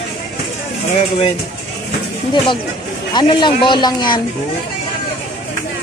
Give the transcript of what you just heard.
Ano gagawin? Hindi, ano lang, bolang yan.